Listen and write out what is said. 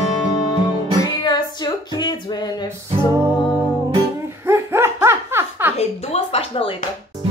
We are still kids when we're so. Errei duas partes da letra.